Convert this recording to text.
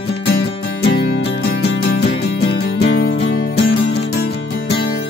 (no speech)